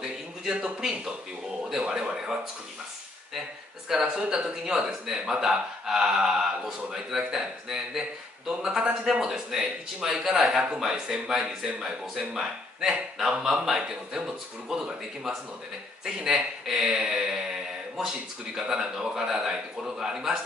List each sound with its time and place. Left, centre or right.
0.0 s a sound: centre
1.7 s speech: centre
3.9 s a man's voice: centre